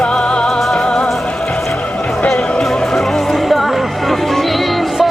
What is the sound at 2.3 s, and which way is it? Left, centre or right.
Music, left.